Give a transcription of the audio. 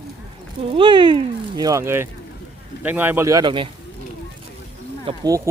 อุ้ยพี่น้องเอ้ย จักหน่อยบ่เหลือดอกนี่ กับปู